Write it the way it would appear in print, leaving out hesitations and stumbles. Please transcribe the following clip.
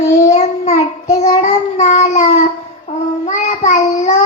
നട്ടുകിടന്നാലാ ഓമന പല്ലോ.